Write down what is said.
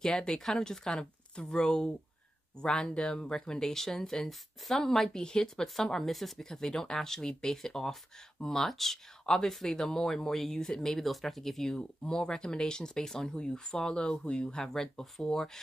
get, they kind of just kind of throw random recommendations, and some might be hits, but some are misses because they don't actually base it off much. Obviously, the more and more you use it, maybe they'll start to give you more recommendations based on who you follow, who you have read before.